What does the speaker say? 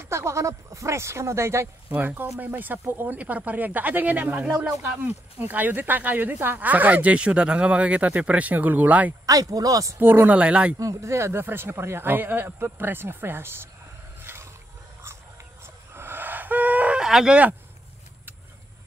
Takwa ka na fresh ka no dayjay. Oy. Ako may sapuon iparpariyag da. Ay nga maglawlaw ka. Kayo dita, kayo dita. Saka jay syudad hanggang makakita ti fresh nga gulgulay. Ay pulos. Puro na laylay. The fresh nga parya. Ay fresh nga fresh. Agaya.